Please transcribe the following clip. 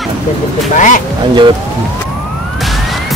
Baik. Lanjut.